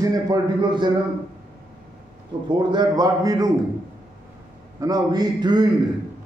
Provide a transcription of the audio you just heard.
In a particular channel. So for that what we do, we tuned.